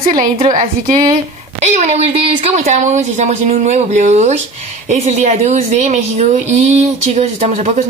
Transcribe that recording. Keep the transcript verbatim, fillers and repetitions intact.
La intro, así que... Hey, buenas Weirdies, ¿cómo estamos? Estamos en un nuevo vlog. Es el día dos de México y, chicos, estamos a pocos